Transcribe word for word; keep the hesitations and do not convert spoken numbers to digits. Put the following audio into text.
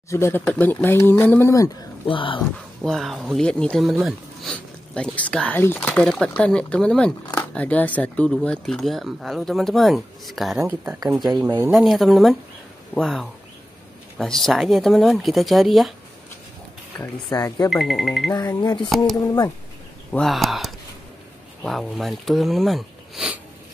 Sudah dapat banyak mainan teman-teman. Wow, wow, lihat nih teman-teman. Banyak sekali kita dapatkan teman-teman. Ada satu, dua, tiga, empat. Halo teman-teman, sekarang kita akan mencari mainan ya teman-teman. Wow, langsung saja teman-teman kita cari ya. Kali saja banyak mainannya di sini teman-teman. Wah, wow, mantul teman-teman.